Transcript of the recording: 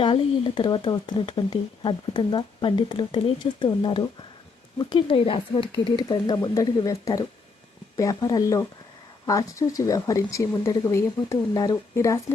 చాలా ఏళ్ల తర్వాత వస్తున్నటువంటి అద్భుతంగా పండితులు తెలియజేస్తూ ఉన్నారు. ముఖ్యంగా ఈ రాశి వారి కెరీర్ పరంగా ముందడుగు వేస్తారు. వ్యాపారాల్లో ఆచితూచి వ్యవహరించి ముందడుగు వేయబోతూ ఉన్నారు. ఈ రాశిలో.